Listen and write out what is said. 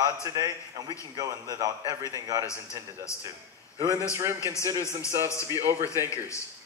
Today, and we can go and live out everything God has intended us to. Who in this room considers themselves to be overthinkers?